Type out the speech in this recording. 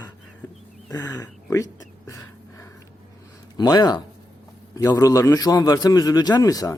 Wait. Maya, yavrularını şu an versem üzülecek mi sen?